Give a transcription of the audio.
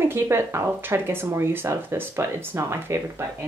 Keep it. I'll try to get some more use out of this, but it's not my favorite by any.